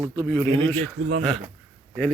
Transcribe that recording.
Bir ürünümüz. Geç kullanmadım.